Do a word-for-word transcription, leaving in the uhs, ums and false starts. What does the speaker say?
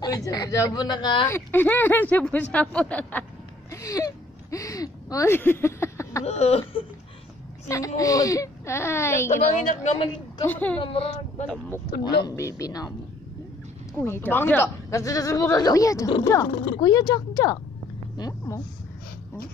Uy, jabo-jabo na ka. Sabo-sabo na ka. Simot. Tabangin Ay, Ginoo. na gamay kamot na murag. Tambok ang baby na mo. Kuya Jack Tabangin ka. Kasi sa Kuya Jack Jack. Kuya Jack Jack. Hmm? Mo?